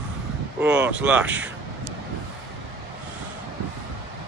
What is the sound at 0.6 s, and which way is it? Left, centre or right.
Speech, centre.